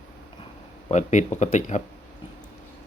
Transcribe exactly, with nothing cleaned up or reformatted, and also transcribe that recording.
เปิดปิดปกติครับ